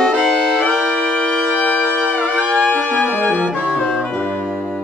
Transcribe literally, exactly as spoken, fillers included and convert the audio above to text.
(no speech)